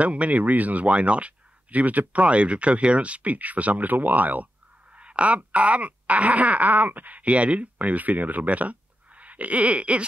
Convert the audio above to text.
So many reasons why not, that he was deprived of coherent speech for some little while. He added, when he was feeling a little better. It's